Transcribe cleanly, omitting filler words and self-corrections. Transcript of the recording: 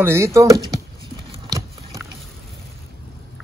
Molidito.